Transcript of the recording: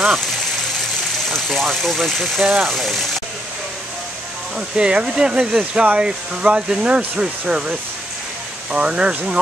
Huh. I have to walk over and check that out later. Okay, evidently this guy provides a nursery service or a nursing home.